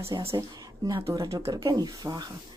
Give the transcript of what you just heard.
Se hace natural. Yo creo que ni faja.